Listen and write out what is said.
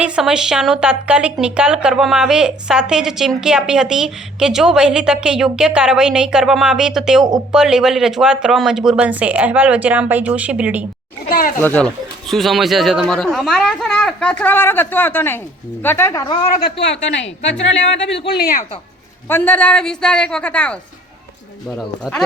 સમસ્યાનો તાત્કાલિક નિકાલ કરવામાં આવે. સાથે જ ચીમકી આપી હતી કે જો વહેલી તકે યોગ્ય કાર્યવાહી નહીં કરવામાં આવે તો તેઓ ઉપર લેવલે રજૂઆત કરવા મજબૂર બનશે. અહેવાલ વજીરામભાઈ જોશી, ભીલડી. ચલો ચલો, શું સમસ્યા છે તમારે? અમારા છે ને કચરા વાળો ગત્તો આવતો નહીં, ગટર કાઢવા વાળો ગત્તો આવતો નહીં, કચરો લેવા તો બિલકુલ નહીં આવતો. 15 દાડે, 20 દાડે એક વખત આવે. બરાબર.